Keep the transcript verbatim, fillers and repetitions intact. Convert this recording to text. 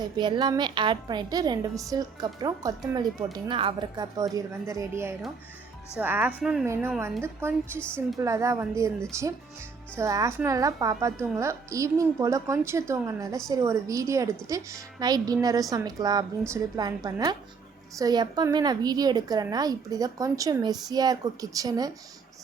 இப்போ எல்லாமே ஆட் பண்ணிவிட்டு ரெண்டு விசிலுக்கு அப்புறம் கொத்தமல்லி போட்டிங்கன்னா அவரைக்காய் பொரியல் வந்து ரெடி ஆயிரும். So afternoon menu வந்து கொஞ்சம் சிம்பிளாக தான் வந்து இருந்துச்சு. ஸோ ஆஃப்டர்நூன்லாம் பாப்பா தூங்கலை, ஈவினிங் போல் கொஞ்சம் தூங்கினால சரி ஒரு வீடியோ எடுத்துகிட்டு நைட் டின்னரும் சமைக்கலாம் அப்படின்னு சொல்லி பிளான் பண்ணேன். ஸோ எப்போவுமே நான் வீடியோ எடுக்கிறேன்னா இப்படி தான் கொஞ்சம் மெஸ்ஸியாக இருக்கும் கிச்சனு.